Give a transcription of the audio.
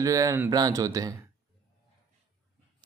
Branch होते हैं।